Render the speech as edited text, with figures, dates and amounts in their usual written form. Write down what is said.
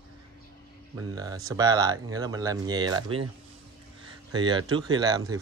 Mình spa lại, nghĩa là mình làm nhẹ lại với nha. Thì trước khi làm thì.